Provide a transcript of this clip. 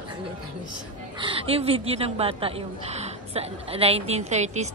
Yung video ng bata, yung sa 1930s.